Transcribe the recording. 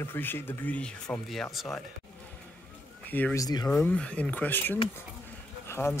Appreciate the beauty from the outside. Here is the home in question, Han.